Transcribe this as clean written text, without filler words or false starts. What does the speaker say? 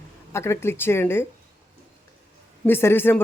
అక్కడ క్లిక్ చేయండి. మీ service number.